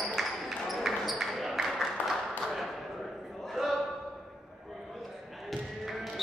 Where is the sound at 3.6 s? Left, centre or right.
Centre.